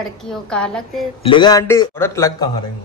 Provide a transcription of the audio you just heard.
लड़कियों का अलग। लेकिन आंटी औरत लग कहाँ रही?